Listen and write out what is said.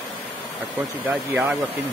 A quantidade de água aqui no